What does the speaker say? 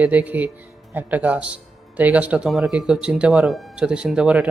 দেখি একটা গাছ। তো এই গাছটা তোমরা কি কেউ চিনতে পারো? যদি চিনতে পারো, এটা।